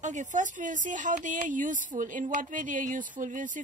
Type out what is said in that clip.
Okay, first we'll see how they are useful, in what way they are useful. We'll see.